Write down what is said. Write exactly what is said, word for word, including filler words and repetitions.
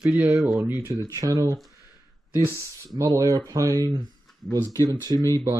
Video or new to the channel, this model airplane was given to me by